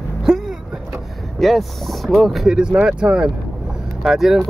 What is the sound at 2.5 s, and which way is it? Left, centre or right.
Speech, centre.